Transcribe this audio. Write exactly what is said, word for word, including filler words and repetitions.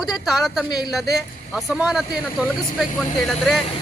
ಯಾವುದೇ ತಾರತಮ್ಯ ಇಲ್ಲದೆ ಅಸಮಾನತೆಯನ್ನು ತೊಲಗಿಸ್ಬೇಕು ಅಂತ ಹೇಳಿದ್ರೆ.